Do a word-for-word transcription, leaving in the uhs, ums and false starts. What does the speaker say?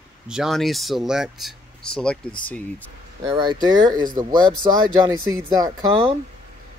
Johnny Select Selected Seeds. That right there is the website, johnny seeds dot com.